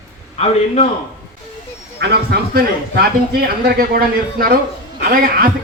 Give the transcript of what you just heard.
ఆవిడ ఎన్నో అని ఒక సంస్థని స్థాపించి అందరికీ కూడా నేర్పుతున్నారు. అలాగే ఆసక్తి.